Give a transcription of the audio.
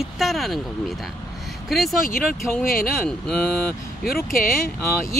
있다라는 겁니다. 그래서 이럴 경우에는 이렇게.